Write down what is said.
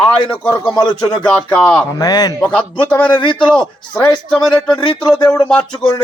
ఆయన కొరకు మలుచును గాక. ఆమేన్. ఒక అద్భుతమైన రీతిలో, శ్రేష్టమైనటువంటి రీతిలో దేవుడు మార్చుకుని.